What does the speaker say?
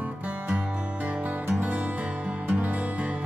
(no speech)